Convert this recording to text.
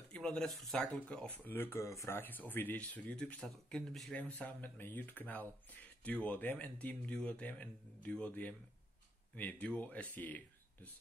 Het e-mailadres voor zakelijke of leuke vraagjes of ideetjes voor YouTube staat ook in de beschrijving samen met mijn YouTube kanaal DuoDM en Team DuoDM en DuoDM, nee, Duo SJ. Dus.